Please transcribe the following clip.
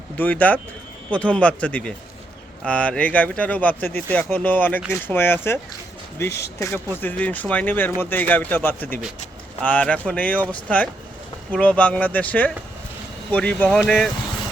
দুই দাঁত, প্রথম বাচ্চা দিবে। আর এই গাভীটারও বাচ্চা দিতে এখনও অনেক দিন সময় আছে, 20 থেকে 25 দিন সময় নেবে, এর মধ্যে এই গাভীটা বাচ্চা দিবে। আর এখন এই অবস্থায় পুরো বাংলাদেশে পরিবহনে।